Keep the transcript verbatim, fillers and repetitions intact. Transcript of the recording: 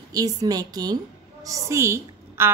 Is making, C.